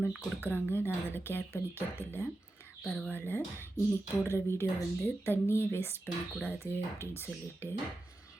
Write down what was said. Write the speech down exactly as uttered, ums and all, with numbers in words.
கொடுக்குறாங்க, நான் அதில் கேர் பண்ணிக்கிறதில்ல, பரவாயில்ல. இன்றைக்கி போடுற வீடியோ வந்து தண்ணியை வேஸ்ட் பண்ணக்கூடாது அப்படின்னு சொல்லிட்டு.